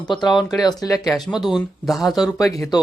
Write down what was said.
संपतरावांकडे असलेल्या कॅशमधून 10,000 रुपये घेतो.